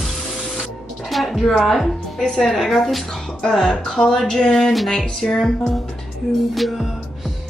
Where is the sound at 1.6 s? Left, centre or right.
Centre.